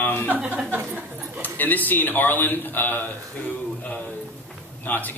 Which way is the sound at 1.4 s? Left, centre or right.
Left.